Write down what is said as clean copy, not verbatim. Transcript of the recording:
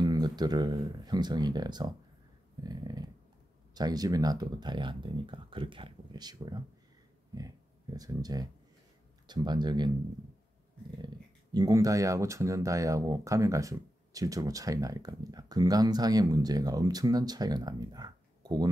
것들을 형성이 돼서 자기 집에 놔둬도 다이아 안 되니까 그렇게 알고 계시고요. 그래서 이제 전반적인 인공 다이아하고 천연 다이아하고 가면 갈수록 질적으로 차이 날 겁니다. 건강상의 문제가 엄청난 차이가 납니다. 그거는.